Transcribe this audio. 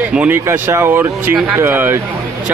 मोनिका शाह और।